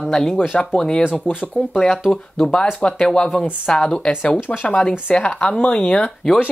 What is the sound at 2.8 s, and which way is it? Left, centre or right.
Speech, centre.